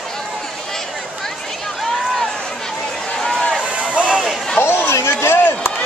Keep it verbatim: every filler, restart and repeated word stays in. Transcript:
Holding again.